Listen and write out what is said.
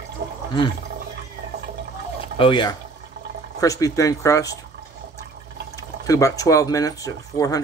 Oh yeah. Crispy thin crust. Took about 12 minutes at 400.